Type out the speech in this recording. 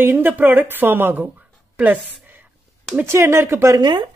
இந்த product form ஆகும். Plus மிச்சம் என்ன இருக்கு பாருங்க.